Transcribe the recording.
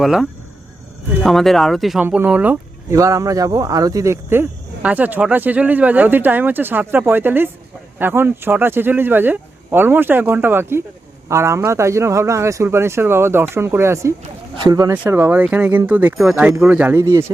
বলা আমাদের আরতি সম্পূর্ণ হলো। এবার আমরা যাব আরতি দেখতে। আচ্ছা, 6:46 বাজে, আরতির টাইম হচ্ছে 7:45, এখন 6:46 বাজে, অলমোস্ট 1 ঘন্টা বাকি। আর আমরা তাই জন্য ভাবলাম আগে শূলপাণেশ্বর বাবা দর্শন করে আসি। শূলপাণেশ্বর বাবার এখানে কিন্তু দেখতে পাচ্ছি লাইটগুলো জ্বালিয়ে দিয়েছে।